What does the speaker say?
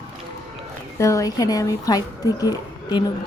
তো এখানে আমি 5 থেকে 10 অবধি।